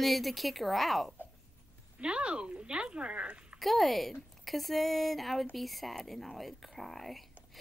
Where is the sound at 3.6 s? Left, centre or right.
Centre.